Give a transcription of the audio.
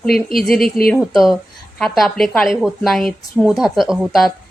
Easily clean होतं, हात आपले काळे होत नाहीत, स्मूथ हात होतात.